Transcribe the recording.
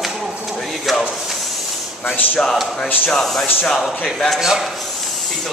There you go. Nice job, nice job, nice job. Okay, back it up. Keep those.